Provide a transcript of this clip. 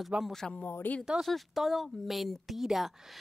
Vamos a morir. Todo eso es todo mentira.